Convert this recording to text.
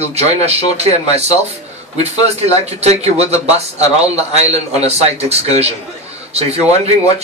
He'll join us shortly, and myself. We'd firstly like to take you with the bus around the island on a site excursion. So if you're wondering what